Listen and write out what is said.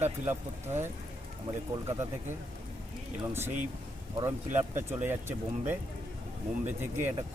Fill up করতে হয় আমাদের কলকাতা থেকে, এবং সেই ফর্ম ফিল আপটা চলে যাচ্ছে বোম্বে। বোম্বে থেকে একটা।